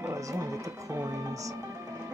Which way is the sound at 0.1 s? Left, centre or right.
Right.